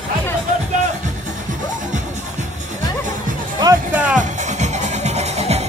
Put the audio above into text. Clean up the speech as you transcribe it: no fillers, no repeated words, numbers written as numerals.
Forza!